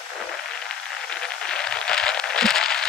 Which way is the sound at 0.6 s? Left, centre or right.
Centre.